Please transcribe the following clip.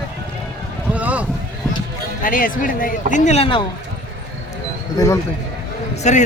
ಹೌದು, ನನಗೆ ಎಸ್ಬಿಡಿ ತಿಂದಿಲ್ಲ ನಾವು. ಸರಿ.